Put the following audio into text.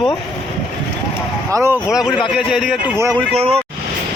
আরও ঘোরাঘুরি বাকি আছে, এদিকে একটু ঘোরাঘুরি করবো।